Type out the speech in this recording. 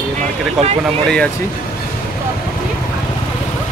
এই মার্কেটে কল্পনা মোড়েই আছি।